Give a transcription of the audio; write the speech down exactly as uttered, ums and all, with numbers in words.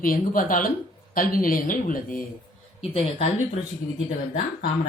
இப்போ எங்கு பார்த்தாலும் கல்வி நிலையங்கள் உள்ளது. இத்தகைய கல்வி புரட்சிக்கு வித்திட்டவர் தான் காமராஜர்.